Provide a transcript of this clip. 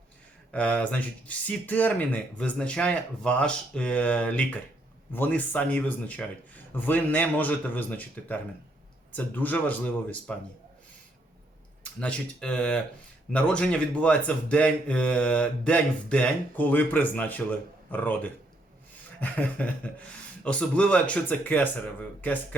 Значить, всі терміни визначає ваш лікар. Вони самі визначають. Ви не можете визначити термін. Це дуже важливо в Іспанії. Значить, народження відбувається день в день, коли призначили роди. Особливо, якщо це кесаревий.